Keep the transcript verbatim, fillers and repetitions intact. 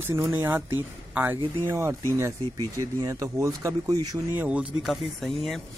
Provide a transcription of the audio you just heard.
इन्होंने यहाँ तीन आगे दिए हैं और तीन ऐसे ही पीछे दिए हैं, तो होल्स का भी कोई इशू नहीं है, होल्स भी काफ़ी सही हैं।